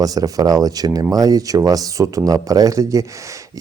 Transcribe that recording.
Вас реферали чи немає, чи у вас суто на перегляді.